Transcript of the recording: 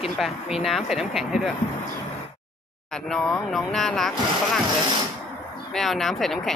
กินไป มีน้ำใส่น้ำแข็งให้ด้วย น้องน้องน่ารักเหมือนฝรั่งเลย ไม่เอาน้ำใส่น้ำแข็ง